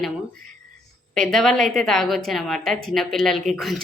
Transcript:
పెద్దవాళ్ళు అయితే తాగొచ్చు అనమాట, చిన్నపిల్లలకి కొంచెం.